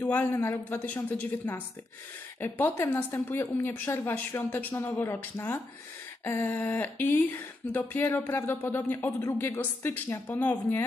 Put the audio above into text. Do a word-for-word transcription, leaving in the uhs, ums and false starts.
Na rok dwa tysiące dziewiętnasty. Potem następuje u mnie przerwa świąteczno-noworoczna i dopiero prawdopodobnie od drugiego stycznia ponownie.